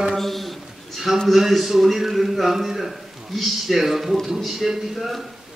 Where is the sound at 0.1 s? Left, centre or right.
Centre.